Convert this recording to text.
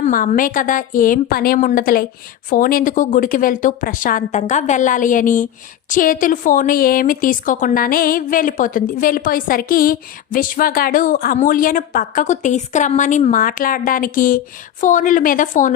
మా అమ్మే కదా, ఏం పనేముండదులే, ఫోన్ ఎందుకు, గుడికి వెళ్తూ ప్రశాంతంగా వెళ్ళాలి అని చేతులు ఫోను ఏమి తీసుకోకుండానే వెళ్ళిపోతుంది. వెళ్ళిపోయేసరికి విశ్వగాడు అమూల్యను పక్కకు తీసుకురమ్మని మాట్లాడడానికి ఫోనుల మీద ఫోనులు.